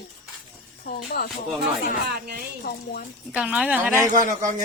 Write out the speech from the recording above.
ทองเปล่าทอง กล่องหน่อย 10 บาทไง ทองม้วน กล่องน้อยก่อนก็ได้ ก่อนเอากล่อง